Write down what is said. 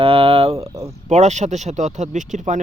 পড়ার সাথে সাথে, অর্থাৎ বৃষ্টির পানি।